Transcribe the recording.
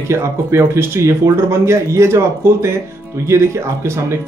देखिए आपका पे आउट हिस्ट्री ये फोल्डर बन गया। ये जब आप खोलते हैं तो ये देखिए आपके सामने एक